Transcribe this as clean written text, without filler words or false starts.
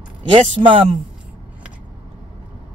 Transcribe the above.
Yes, ma'am.